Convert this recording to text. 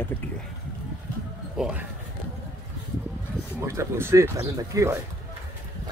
Aqui, ó. Ó. Vou mostrar pra você, tá vendo aqui, ó?